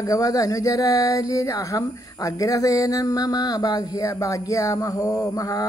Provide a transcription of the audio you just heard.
ഭഗവതനുചരലിൽ അഹം അഗ്രസേനൻ മമ ഭാഗ്യമഹോ.